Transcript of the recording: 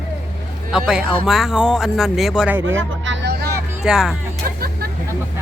เอาไปเอามาเฮาอันนั้นเด้บ่ได้เด้ ประกันแล้วเนาะ จ้า